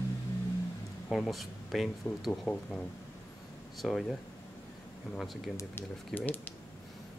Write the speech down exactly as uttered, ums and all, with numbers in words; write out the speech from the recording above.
Almost painful to hold now. So yeah, and once again the B L F Q eight.